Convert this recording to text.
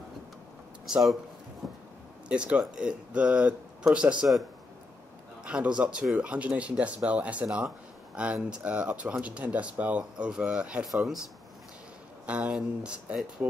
So the processor handles up to 118 decibel SNR and up to 110 decibel over headphones, and it will